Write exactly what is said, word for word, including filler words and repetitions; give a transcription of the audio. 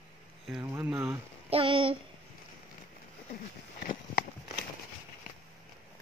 Yang mana? Yang ini.